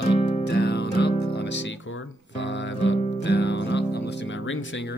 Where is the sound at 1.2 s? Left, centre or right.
Left.